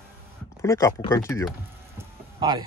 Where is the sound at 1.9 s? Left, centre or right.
Centre.